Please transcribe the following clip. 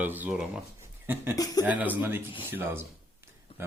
Biraz zor ama en azından iki kişi lazım. Ben